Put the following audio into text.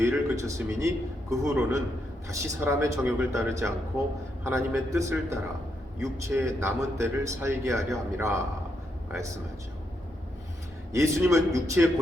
죄를 그쳤음이니 그 후로는 다시 사람의 정욕을 따르지 않고 하나님의 뜻을 따라 육체의 남은 때를 살게 하려 함이라 말씀하죠. 예수님은 육체의